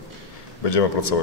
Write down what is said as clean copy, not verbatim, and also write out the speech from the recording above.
Będziemy pracować.